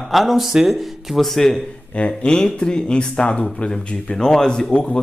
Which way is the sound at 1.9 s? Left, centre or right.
Left.